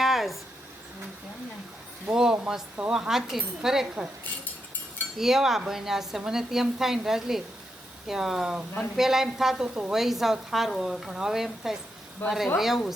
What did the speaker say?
આજ બહુ મસ્ત હો, હાચીને ખરેખર એવા બન્યા છે. મને તો એમ થાય ને રાજલી કે મને પહેલાં એમ થતું હતું વહી જાવ થારું હવે, પણ હવે એમ થાય છે મારે રહેવું.